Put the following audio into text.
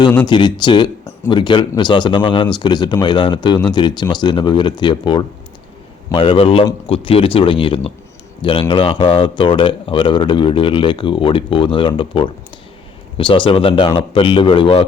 നിന്നും തിരിച്ച് ഒരിക്കൽ വിശ്വാസലം അങ്ങനെ നിസ്കരിച്ചിട്ട് മൈതാനത്ത് നിന്നും തിരിച്ച് മസ്ജിദ് നബവിയിലെത്തിയപ്പോൾ മഴവെള്ളം കുത്തിയൊലിച്ചു തുടങ്ങിയിരുന്നു. ജനങ്ങൾ ആഹ്ലാദത്തോടെ അവരവരുടെ വീടുകളിലേക്ക് ഓടിപ്പോകുന്നത് കണ്ടപ്പോൾ വിശ്വാസലം തന്റെ അണപ്പല്ല്.